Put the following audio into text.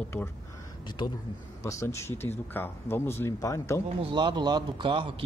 Motor, de todo, bastante itens do carro. Vamos limpar então. Vamos lá do lado do carro aqui.